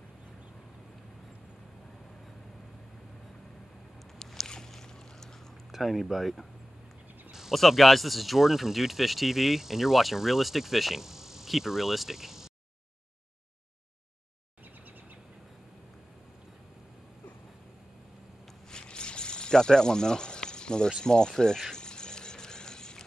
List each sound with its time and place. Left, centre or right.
4.5 s boat: centre
5.7 s speech: centre
7.2 s a sound: centre
7.5 s speech: centre
18.7 s snake: left
21.0 s speech: left
21.7 s dog: centre